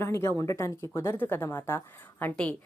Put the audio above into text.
రాణిగా ఉండటానికి కుదరదు కదా మాత అంటే.